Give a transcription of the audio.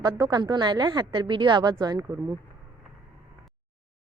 আবার দোকান তো নাইলে হাতের ভিডিও আবার জয়েন করবো।